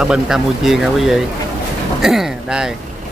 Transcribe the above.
Ở bên Campuchia nha quý vị. Đây.